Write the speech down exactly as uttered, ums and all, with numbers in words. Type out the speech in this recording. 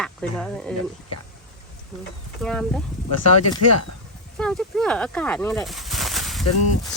เพิ่นว่าเอิ้น ดอกขี้กาก งามเด้ มาเศร้าจักเทื่อ เศร้าจักเทื่ออากาศนี่แหละ จน